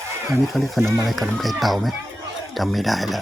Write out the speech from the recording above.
อันนี้เขาเรียกขนมอะไรขนมไข่เต่าไหม จำไม่ได้แล้ว